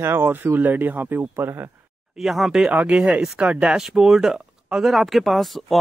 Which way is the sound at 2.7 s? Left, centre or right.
Right.